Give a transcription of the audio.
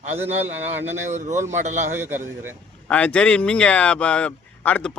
அதனால் நான் அண்ணனை ஒரு ரோல் மாடலாகவே கருதுகிறேன். சரி, நீங்கள் அடுத்து.